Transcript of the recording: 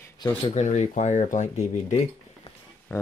It's also going to require a blank DVD.